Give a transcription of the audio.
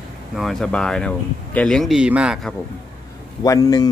นอนสบายนะผมแกเลี้ยงดีมากครับผม วันหนึ่ง